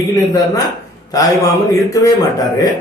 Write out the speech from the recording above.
இருந்தாருன்னா தாய்மாமன் இருக்கவே மாட்டாரு.